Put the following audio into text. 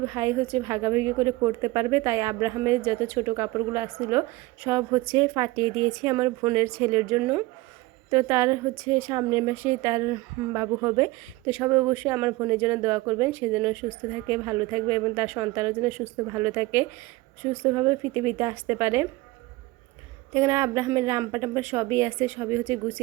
ভাই হচ্ছে ভাগাভাগি করে পড়তে পারবে, তাই আব্রাহামের যত ছোট কাপড়গুলো আসছিল সব হচ্ছে ফাটিয়ে দিয়েছি আমার বোনের ছেলের জন্য। তো তার হচ্ছে সামনের মাসেই তার বাবু হবে। তো সবাই অবশ্যই আমার বোনের জন্য দোয়া করবেন, সে যেন সুস্থ থাকে, ভালো থাকবে এবং তার সন্তানের জন্য সুস্থ ভালো থাকে, সুস্থভাবে পৃথিবীতে আসতে পারে। তো এখানে আব্রাহামের রামপা টাম্পা সবই আছে, সবই হচ্ছে গুছিয়ে।